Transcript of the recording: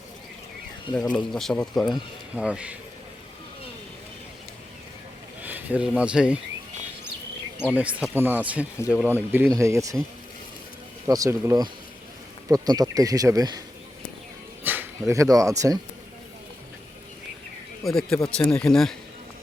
এলাকার লোক চাষাবাদ করেন। আর এর মাঝেই অনেক স্থাপনা আছে যেগুলো অনেক বিলীন হয়ে গেছে। প্রাচীরগুলো প্রত্নতাত্ত্বিক হিসাবে রেখে দেওয়া আছে। ওই দেখতে পাচ্ছেন এখানে।